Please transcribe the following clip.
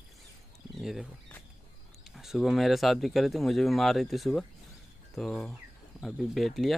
ये देखो सुबह मेरे साथ भी कर रही थी, मुझे भी मार रही थी सुबह, तो अभी बैठ लिया।